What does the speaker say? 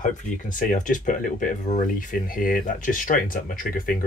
Hopefully you can see I've just put a little bit of a relief in here that just straightens up my trigger finger.